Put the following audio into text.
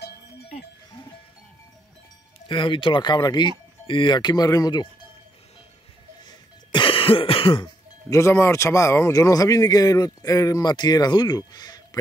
He visto las cabras aquí y aquí me arrimo yo. Yo llamaba al chaval, vamos, yo no sabía ni que el mástil era suyo.